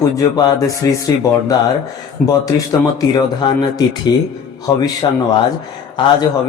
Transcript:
পূজ্যপাদ শ্রী শ্রী বরদার 32তম তিরোধান তিথি হবিষ্যান্ন আজ।